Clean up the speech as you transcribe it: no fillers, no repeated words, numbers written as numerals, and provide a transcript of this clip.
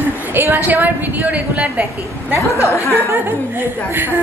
এই মাসে আমার ভিডিও রেগুলার দেখে, দেখো তো।